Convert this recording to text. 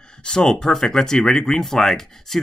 So perfect. Let's see. Ready? Green flag. See,